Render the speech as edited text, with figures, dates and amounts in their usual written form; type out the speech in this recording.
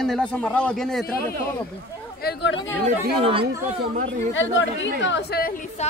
El lazo amarrado viene detrás de todo, pues. El gordito. Yo les dije, nunca se amarren este El gordito se deslizaba.